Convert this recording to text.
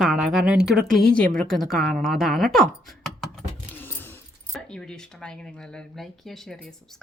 കാണാം. കാരണം എനിക്കിവിടെ ക്ലീൻ ചെയ്യുമ്പോഴൊക്കെ ഒന്ന് കാണണം, അതാണ് കേട്ടോ. ഈ വീഡിയോ ഇഷ്ടമായെങ്കിൽ നിങ്ങളെല്ലാവരും ലൈക്ക് ചെയ്യുക, ഷെയർ ചെയ്യുക, സബ്സ്ക്രൈബ്.